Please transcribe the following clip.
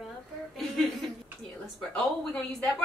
Rubber band. Yeah, let's spray. Oh, we're gonna use that brush.